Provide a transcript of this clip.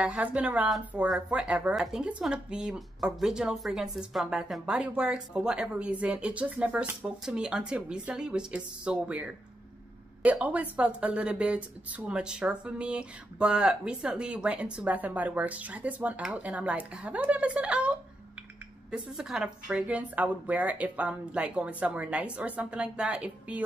That has been around for forever. I think it's one of the original fragrances from Bath & Body Works. For whatever reason, it just never spoke to me until recently, which is so weird. It always felt a little bit too mature for me, but recently went into Bath & Body Works, tried this one out, and I'm like, have I been missing out? This is the kind of fragrance I would wear if I'm like going somewhere nice or something like that. It feels